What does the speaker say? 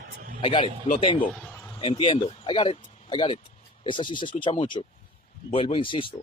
I got it. Lo tengo. Entiendo. I got it. I got it. Esa sí se escucha mucho. Vuelvo, insisto.